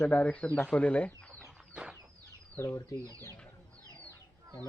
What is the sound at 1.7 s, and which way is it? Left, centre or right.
Chicken, centre.